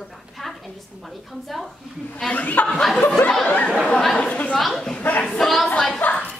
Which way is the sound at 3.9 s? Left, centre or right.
Centre.